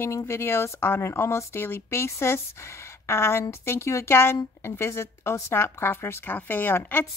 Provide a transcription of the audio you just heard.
Videos on an almost daily basis. And thank you again, and visit OhSnap Crafters Cafe on Etsy.